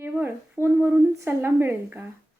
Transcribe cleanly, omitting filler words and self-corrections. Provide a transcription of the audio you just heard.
केवळ फोनवरून सल्ला मिळेल का?